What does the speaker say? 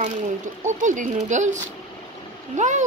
I'm going to open the noodles. Wow.